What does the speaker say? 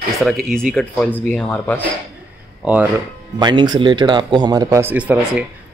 इस तरह के easy cut foils भी हैं हमारे पास। और बाइंडिंग से रिलेटेड आपको हमारे पास इस तरह से।